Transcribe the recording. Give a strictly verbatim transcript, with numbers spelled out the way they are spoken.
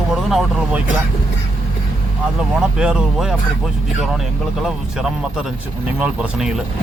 போடுறதுன்னு அவுட்டரில் போய்க்கலாம். அதில் போனால் பேரூர் போய் அப்படி போய் சுற்றிட்டு வரணும். எங்களுக்கெல்லாம் சிரமமாக தான் இருந்துச்சு. இனிமேல் பிரச்சனை இல்லை.